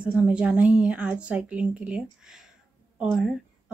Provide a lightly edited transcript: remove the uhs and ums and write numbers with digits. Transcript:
हमें जाना ही है आज साइकिलिंग के लिए। और।